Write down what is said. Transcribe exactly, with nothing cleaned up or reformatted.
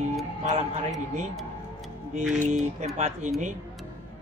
Malam hari ini di tempat ini.